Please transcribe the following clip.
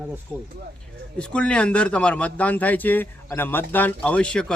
સ્કૂલની અંદર તમારું મતદાન થાય છે અને મતદાન અવશ્ય.